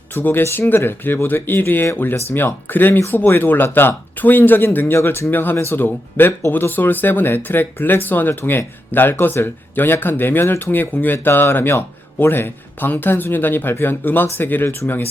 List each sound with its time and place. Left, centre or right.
0.1 s speech: left